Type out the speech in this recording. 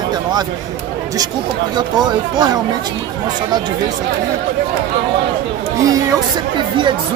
89. Desculpa porque eu tô realmente muito emocionado de ver isso aqui. E eu sempre via 18.